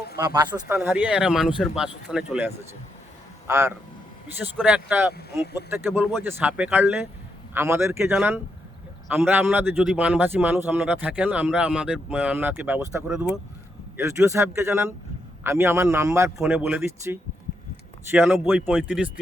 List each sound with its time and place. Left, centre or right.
0.2 s speech: centre
5.1 s speech: left
6.0 s a man's voice: centre